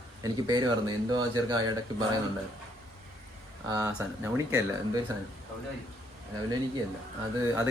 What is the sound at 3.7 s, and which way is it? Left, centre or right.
A man's voice, centre.